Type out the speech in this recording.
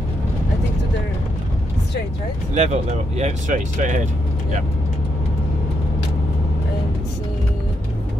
I think to the straight, right? Level, level. Yeah, straight, straight ahead. Yeah. And.